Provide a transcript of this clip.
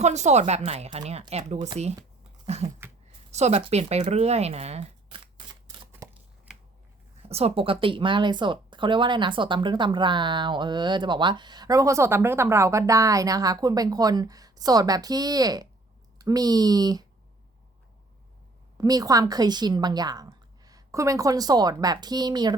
คนโสดแบบไหนคะเนี่ย แอบดูซิ โสดแบบเปลี่ยนไปเรื่อยนะ โสดปกติมากเลยโสดเขาเรียกว่าอะไรนะโสดตามเรื่องตามราว เออ จะบอกว่าเราเป็นคนโสดตามเรื่องตามราวก็ได้นะคะ คุณเป็นคนโสดแบบที่มีความเคยชินบางอย่าง คุณเป็นคนโสดแบบที่มี